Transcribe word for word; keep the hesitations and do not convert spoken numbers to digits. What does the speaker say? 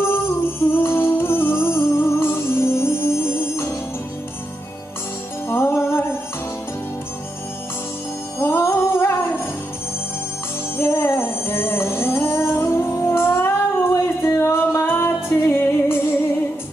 All right, all right, yeah. I wasted all my tears.